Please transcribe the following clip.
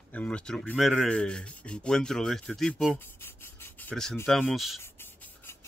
En nuestro primer encuentro de este tipo, presentamos